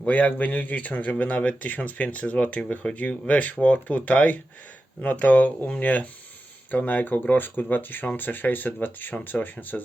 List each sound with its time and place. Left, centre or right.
0.0 s speech: left